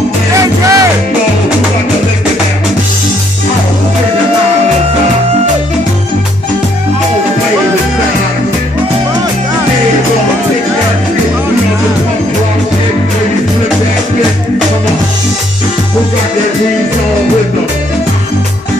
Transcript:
Who got that green song with them?